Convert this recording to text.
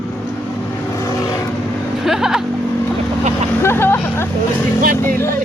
Manila.